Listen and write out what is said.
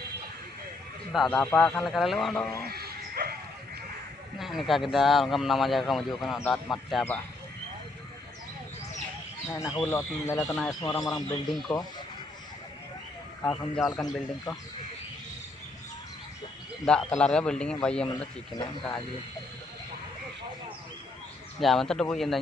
Da dapa kan leka leloa ondo. Ne nika keda ongkam nama jaga kam huju kana, da mat chaba. Ne na ko lele tana esu marang marang building ko. Ka samjhao lekan building ko. Da tala re building baiye mendo chikene kaji. Ja mente dubuj enda.